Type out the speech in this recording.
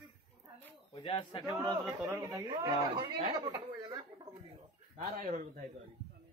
50-60 ବରଷର ତଲର କଥା କି? ହଁ। ତାର ଆଗର କଥା ହେଇତ।